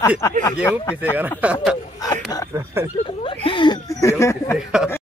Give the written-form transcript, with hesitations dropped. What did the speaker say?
गेहूं पीसेगा ना, गेहूं पीसेगा।